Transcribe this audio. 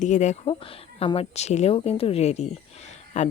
এদিকে দেখো আমার ছেলেও কিন্তু রেডি। আর।